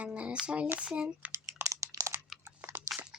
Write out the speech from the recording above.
Söylesin.